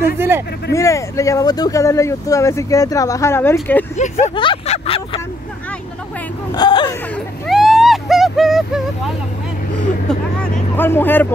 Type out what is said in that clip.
Decirle, mire, le llamamos de un canal de YouTube a ver si quiere trabajar, a ver qué. Ay, no lo jueguen con... ¿Cuál la mujer? ¿Cuál mujer,